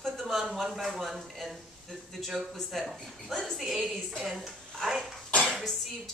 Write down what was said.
Put them on one by one, and the joke was that, well, it was the 80s, and I had received